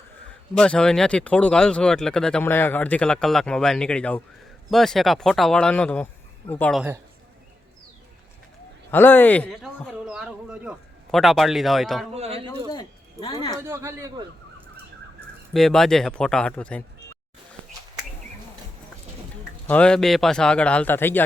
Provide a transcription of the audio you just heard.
બસ હવે ત્યાંથી થોડુંક હાલશું એટલે કદાચ હમણાં અડધી કલાક કલાકમાં બહાર નીકળી જાઉં. બસ એક આ ફોટાવાળાનો તો ઉપાડો છે. હલો, એ ફોટા પાડી લીધા હોય તો બે બાજે છે ફોટા હાટું થઈને. હવે બે પાછા આગળ હાલતા થઈ ગયા.